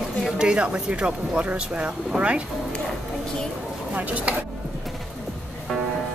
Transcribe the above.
You can do that with your drop of water as well, all right? Thank you. Now just.